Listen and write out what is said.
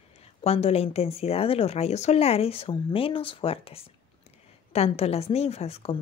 cuando la intensidad de los rayos solares son menos fuertes. Tanto las ninfas como